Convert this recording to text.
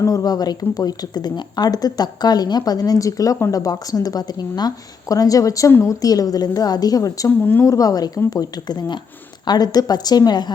600ரூபா வரைக்கும் போயிட்டுருக்குதுங்க. அடுத்து தக்காளிங்க 15 கிலோ கொண்ட பாக்ஸ் வந்து பார்த்துட்டிங்கன்னா குறைஞ்சபட்சம் 170லேருந்து அதிகபட்சம் 300 ரூபா வரைக்கும் போயிட்டுருக்குதுங்க. அடுத்து பச்சை மிளகாய்.